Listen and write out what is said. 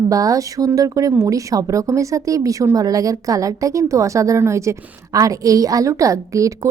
বা সুন্দর করে মুড়ি সব রকমের সাথেই ভীষণ ভালো লাগে। আর কালারটা কিন্তু অসাধারণ হয়েছে। আর এই আলুটা গ্রেট।